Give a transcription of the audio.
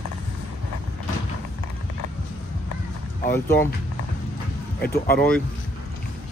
Ale je to arroz.